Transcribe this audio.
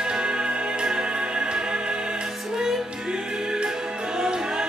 Sweet Beulah.